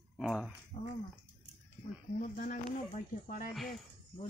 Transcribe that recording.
ও। ও মা, ওই কুমড়োর দানাগুলো বাইটে কড়াই দিয়ে।